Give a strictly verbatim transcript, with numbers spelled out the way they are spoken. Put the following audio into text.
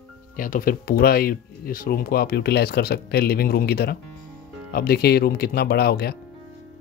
या तो फिर पूरा ही इस रूम को आप यूटिलाइज़ कर सकते हैं लिविंग रूम की तरह। अब देखिए ये रूम कितना बड़ा हो गया।